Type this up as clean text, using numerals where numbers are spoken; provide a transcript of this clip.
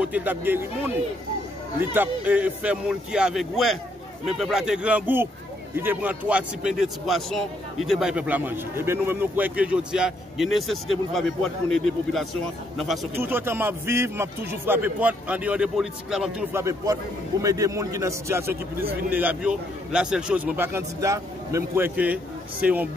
Kote li t ap geri moun, li t ap fè moun ki avèg wè. Men pèp la te grangou, li te pran 3 ti pen, 2 ti pwason, li te bay pèp la manje. Ebyen nou menm nou kwè ke jodi a, gen nesesite pou nou frape pòt pou nou ede popilasyon an nan fason ke. Toutotan m ap viv, m ap toujou frape pòt, andeyò de politik la, m ap toujou frape pòt pou m ede moun ki nan sitiyasyon ki plis vilnerab yo. La sèl choz, mwen pa kandida, men m kwè ke se yon.